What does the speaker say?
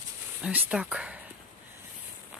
Ось так.